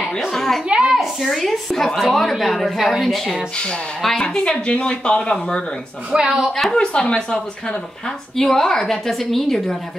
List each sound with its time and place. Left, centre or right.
0.3 s a woman's voice: centre
0.7 s speech: centre
0.9 s speech: centre
4.2 s speech: centre
6.1 s speech: centre
6.5 s a woman's voice: centre
8.4 s a woman's voice: centre